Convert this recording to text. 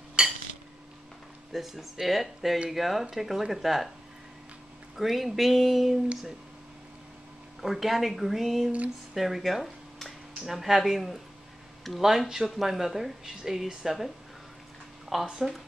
This is it. There you go. Take a look at that. Green beans, organic greens. There we go. And I'm having lunch with my mother. She's 87. Awesome.